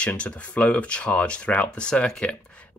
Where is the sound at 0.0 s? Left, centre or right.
Left.